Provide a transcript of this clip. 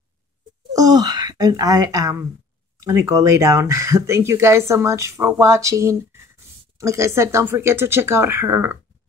Oh, and I am gonna go lay down. Thank you guys so much for watching. Like I said, don't forget to check out her.